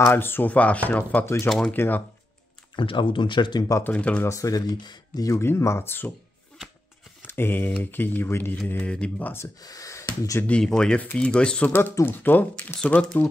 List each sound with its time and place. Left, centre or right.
0.0 s speech: left
1.2 s speech: left
1.7 s speech: left
2.7 s speech: left
3.8 s speech: centre
4.2 s speech: left
5.3 s speech: left
7.2 s speech: left
9.6 s speech: left
10.4 s speech: centre
11.9 s speech: left